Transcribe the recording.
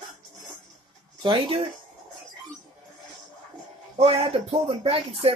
So how you do it? Oh, I had to pull them back instead.